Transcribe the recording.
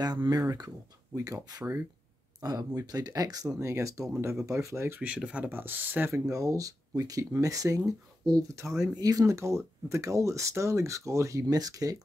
Damn miracle we got through. We played excellently against Dortmund over both legs. We should have had about 7 goals. We keep missing all the time. Even the goal that Sterling scored, he miskicked.